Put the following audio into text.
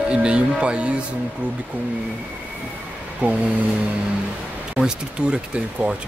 Em nenhum país um clube com a estrutura que tem o Cote.